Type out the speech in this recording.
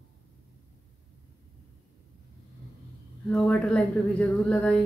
लो water line पे भी ज़रूर लगाएं।